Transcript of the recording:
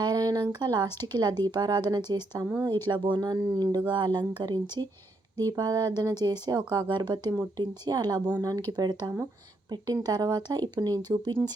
తయారైనాక లాస్ట్కి ఇలా దీపారాధన చేస్తాము. ఇట్లా బోనాన్ని నిండుగా అలంకరించి దీపారాధన చేసి ఒక అగరబత్తి ముట్టించి అలా బోనానికి పెడతాము. పెట్టిన తర్వాత ఇప్పుడు నేను చూపించే.